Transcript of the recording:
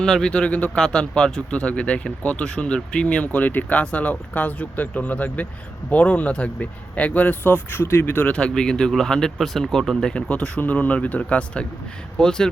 ওড়নার ভিতরে কিন্তু কাতান পার যুক্ত থাকবে। দেখেন কত সুন্দর প্রিমিয়াম কোয়ালিটি কাজযুক্ত একটা ওড়না থাকবে, বড় ওড়না থাকবে, একবারে সফট সুতির ভিতরে থাকবে কিন্তু এগুলো 100% কটন। দেখেন কত সুন্দর ওড়নার ভিতরে কাজ থাকবে। হোলসেল।